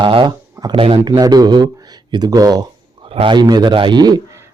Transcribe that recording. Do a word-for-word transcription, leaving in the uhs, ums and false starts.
అక్కడ ఆయన అంటున్నాడు, ఇదిగో రాయి మీద రాయి.